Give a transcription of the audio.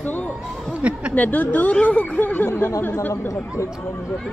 Nadudurog. Hindi na namin alam na mag-change.